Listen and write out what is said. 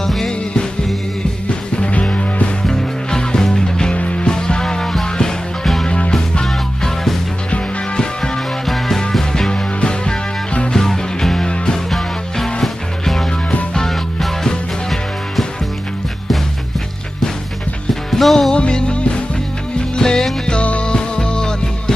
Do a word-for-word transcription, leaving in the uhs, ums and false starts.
No min leng ton.